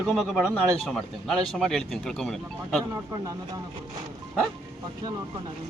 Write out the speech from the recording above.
ಕಳ್ಕೊಂಬೇಕು ಬೇಡ, ನಾಳೆ ಎಷ್ಟು ಮಾಡ್ತೀನಿ, ನಾಳೆ ಎಷ್ಟು ಮಾಡಿ ಹೇಳ್ತೀನಿ, ಕಳ್ಕೊಂಬಿಡಿ. ಪಕ್ಷ ನೋಡ್ಕೊಂಡು ಅನುದಾನ ಕೊಡ್ತಾರೆ. ಹಾಂ. ಪಕ್ಷ ನೋಡ್ಕೊಂಡು.